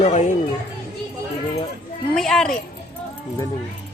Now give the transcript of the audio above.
Kayo yun eh. Sige nga. Yung may-ari. Ang galing.